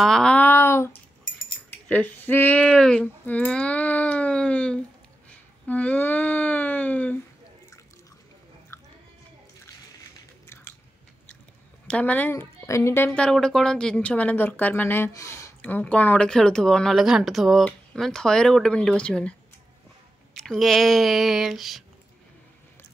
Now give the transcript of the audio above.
Wow, Cecil. ତା ମାନେ any time ତାର ଗୋଟେ କ'ଣ ଜିନିଷ ମାନେ ଦରକାର, ମାନେ କ'ଣ ଗୋଟେ ଖେଳୁଥିବ ନହେଲେ ଘାଣ୍ଟୁଥିବ, ମାନେ ଥୟରେ ଗୋଟେ ମିନିଟ୍ ବସିବନି। ୟେସ୍।